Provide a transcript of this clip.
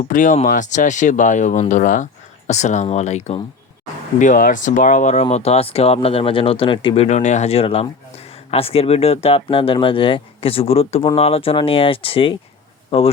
প্রিয় মাছ চাষি ভাই ও বন্ধুরা, আসসালামু আলাইকুম। ভিউয়ার্স, বরাবরের মতো আজকেও আপনাদের মাঝে নতুন একটি ভিডিও নিয়ে হাজির হলাম। আজকের ভিডিওতে আপনাদের মাঝে কিছু গুরুত্বপূর্ণ আলোচনা নিয়ে আসছি।